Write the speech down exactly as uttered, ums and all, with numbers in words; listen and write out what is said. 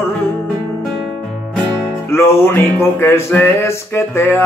Lo único que sé es que te